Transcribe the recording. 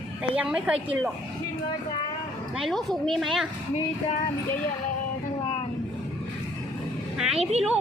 แต่ยังไม่เคยกินหรอก กินเลยจ้า ไหนลูกสุกมีไหมอ่ะ มีจ้า มีเยอะแยะเลยข้างล่าง หาให้พี่ลูก